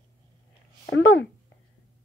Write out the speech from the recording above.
And boom.